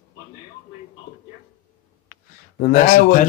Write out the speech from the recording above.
Then there's the